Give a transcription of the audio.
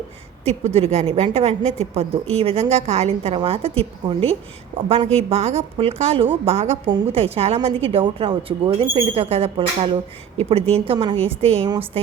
తిప్పుదురు కానీ వెంట వెంటనే తిప్పొద్దు. ఈ విధంగా కాలిన తర్వాత తిప్పుకోండి. మనకి బాగా పుల్కాలు బాగా పొంగుతాయి. చాలామందికి డౌట్ రావచ్చు, గోధుమ పిండితో కదా పుల్కాలు, ఇప్పుడు దీంతో మనం వేస్తే ఏమొస్తాయి?